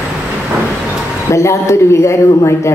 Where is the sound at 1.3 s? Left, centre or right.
Left.